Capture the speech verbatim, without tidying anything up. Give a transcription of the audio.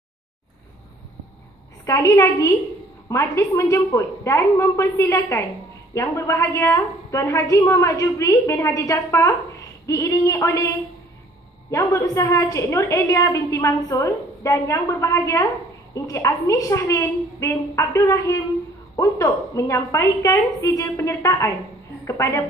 Sekali lagi, majlis menjemput dan mempersilakan Yang Berbahagia Tuan Haji Muhammad Jubri bin Haji Jaafar diiringi oleh Yang Berusaha Cik Nur Elia binti Mansur dan Yang Berbahagia Encik Azmi Syahrin bin Abdul Rahim untuk menyampaikan sijil penyertaan kepada.